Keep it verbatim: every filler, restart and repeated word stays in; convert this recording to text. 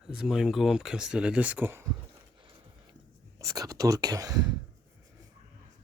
Z moim gołąbkiem z teledysku. Z kapturkiem.